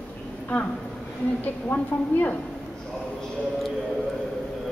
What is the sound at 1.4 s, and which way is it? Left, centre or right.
Speech, left.